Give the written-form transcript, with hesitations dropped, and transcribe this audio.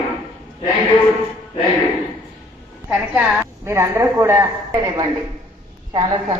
Thank you, thank you. కనుక మీరందరూ కూడా ఇవ్వండి. చాలా.